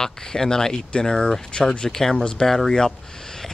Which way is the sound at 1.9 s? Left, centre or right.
Centre.